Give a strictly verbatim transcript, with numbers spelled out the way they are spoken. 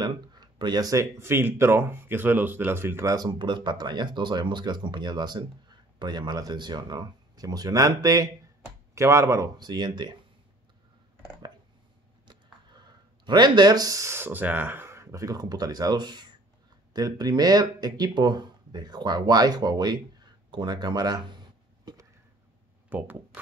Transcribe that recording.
Pero ya se filtró, que eso de, los, de las filtradas son puras patrañas. Todos sabemos que las compañías lo hacen para llamar la atención, ¿no? Qué emocionante, qué bárbaro. Siguiente. Bye. Renders, o sea, gráficos computarizados del primer equipo de Huawei, Huawei con una cámara pop-up.